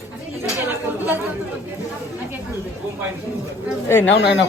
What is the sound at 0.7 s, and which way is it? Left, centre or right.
Chatter, centre.